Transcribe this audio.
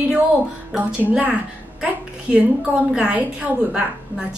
Video đó chính là cách khiến con gái theo đuổi bạn mà.